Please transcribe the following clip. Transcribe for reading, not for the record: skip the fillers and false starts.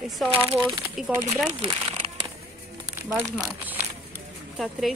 Esse é o arroz igual do Brasil. Basmati. Tá 3.